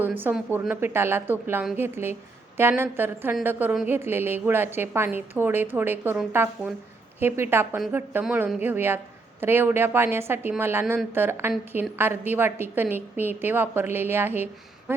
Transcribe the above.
संपूर्ण पिठाला तूप लावून घेतले. त्यानंतर थंड करून घेतलेले गुळाचे पाणी थोडे थोडे करून टाकून हे पीठ आपण घट्ट मळून घेऊयात. तर एवढ्या पाण्यासाठी मला नंतर आणखीन अर्धी वाटी कणिक मी इथे वापरलेली आहे.